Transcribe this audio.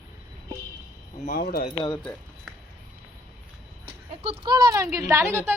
ಹಂಗ್ ಮಾಡ್ಬೇಡ, ಇದಾಗುತ್ತೆ. ಕುತ್ಕೊಳ್ಳ, ನಂಗೆ ಇಲ್ಲಿ ದಾರಿ ಗೊತ್ತಾಗ.